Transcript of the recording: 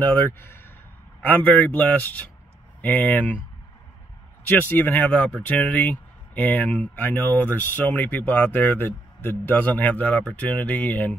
Another. I'm very blessed and just to even have the opportunity. And I know there's so many people out there that doesn't have that opportunity. And